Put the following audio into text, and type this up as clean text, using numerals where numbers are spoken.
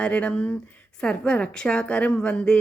సర్వరక్షాకరం వందే.